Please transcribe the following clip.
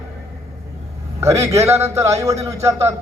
घरी गेल्यानंतर आई वडील विचारतात.